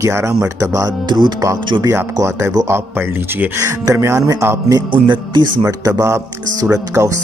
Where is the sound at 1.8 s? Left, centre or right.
Right.